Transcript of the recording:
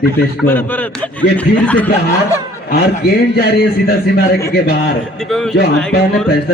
दीपेश को ये फिर से बाहर और गेंद जा रही है सीधा सीमा रेखा के बाहर, जो अंपायर ने फैसला।